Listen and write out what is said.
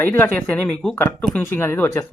టైట్గా చేస్తేనే మీకు కరెక్ట్ ఫినిషింగ్ అనేది వచ్చేస్తుంది.